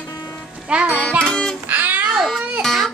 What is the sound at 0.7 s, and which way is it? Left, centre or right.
Music, right.